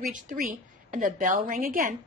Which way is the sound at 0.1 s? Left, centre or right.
Right.